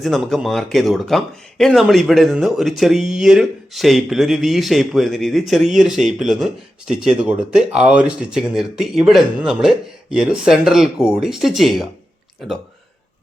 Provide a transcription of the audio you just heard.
നമുക്ക് മാർക്ക് ചെയ്ത് കൊടുക്കാം. ഇനി നമ്മൾ ഇവിടെ നിന്ന് ഒരു ചെറിയൊരു ഷേപ്പിൽ, ഒരു വി ഷേപ്പ് വരുന്ന രീതിയിൽ ചെറിയൊരു ഷേപ്പിലൊന്ന് സ്റ്റിച്ച് ചെയ്ത് കൊടുത്ത് ആ ഒരു സ്റ്റിച്ചിങ് നിർത്തി ഇവിടെ നിന്ന് നമ്മൾ ഈ ഒരു സെൻട്രൽ കൂടി സ്റ്റിച്ച് ചെയ്യുക കേട്ടോ.